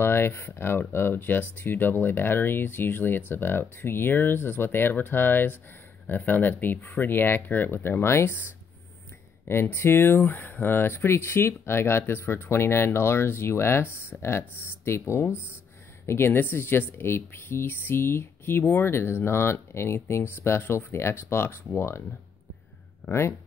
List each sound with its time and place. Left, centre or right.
0.0 s speech: left
9.5 s speech: left
23.0 s speech: left